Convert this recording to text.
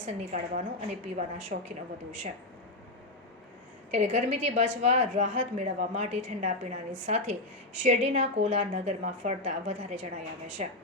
નીકાળવાનો અને પીવાના શોખીનો વધુ છે. ત્યારે ગરમીથી બચવા, રાહત મેળવવા માટે ઠંડા પીણાની સાથે શેરડીના કોલા નગરમાં ફરતા વધારે જણાઈ આવે છે.